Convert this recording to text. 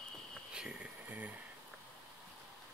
へえ。